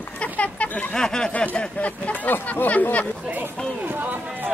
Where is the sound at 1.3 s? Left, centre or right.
Left.